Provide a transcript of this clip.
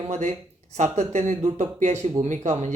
मध्ये सातत्याने दुटप्पी अशी भूमिका म्हणजे.